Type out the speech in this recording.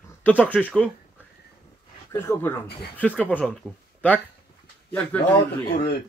To co, Krzyśku? Wszystko w porządku. Wszystko w porządku, tak? Jak Piotr No to żyje? kury.